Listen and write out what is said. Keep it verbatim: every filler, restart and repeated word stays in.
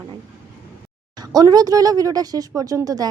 অনুরোধ রইল ভিডিওটা শেষ পর্যন্ত।